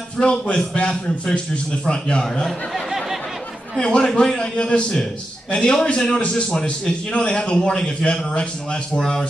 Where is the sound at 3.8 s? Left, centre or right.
Centre.